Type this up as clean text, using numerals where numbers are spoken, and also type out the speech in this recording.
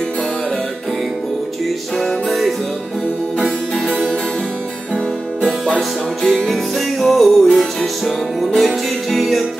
Para quem por ti chameis amor. Compaixão de mim, Senhor, eu te chamo noite e dia.